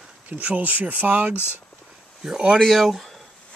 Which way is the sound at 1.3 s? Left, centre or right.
Left.